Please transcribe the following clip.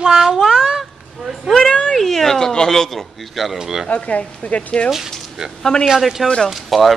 Chihuahua? What are you? Coge el otro. He's got it over there. Okay, we got two? Yeah. How many are there total? 5.